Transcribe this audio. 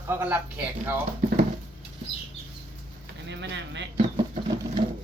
เขาก็รับแขกเขา แม่มานั่งแม่